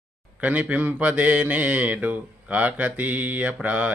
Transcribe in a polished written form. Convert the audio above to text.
కనిపింపదే నేడు కాకతీయ.